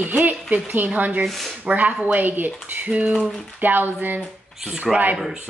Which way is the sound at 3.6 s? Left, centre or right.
Right.